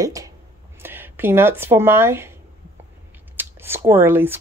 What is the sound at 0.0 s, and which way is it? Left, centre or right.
Speech, centre.